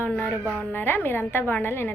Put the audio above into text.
ఉన్నారు? బాగున్నారా? మీరంతా బాగుండాలి. నేను.